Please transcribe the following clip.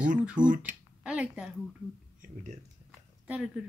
Hoot hoot. I like that hoot hoot. Yeah, we did. That a good.